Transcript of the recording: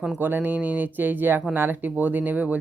এখন কোলে নিয়ে নিয়ে নিচ্ছে। এই যে এখন আরেকটি বৌদি নেবে।